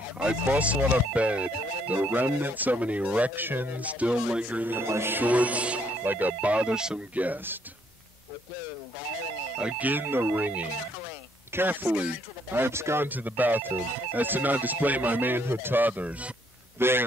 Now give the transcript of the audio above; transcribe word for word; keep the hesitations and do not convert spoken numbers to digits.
I bustle out of bed, the remnants of an erection still lingering in my shorts like a bothersome guest. Again the ringing. Carefully, I abscond to the bathroom, as to not display my manhood to others. There,